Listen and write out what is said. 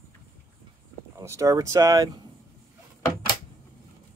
On the starboard side.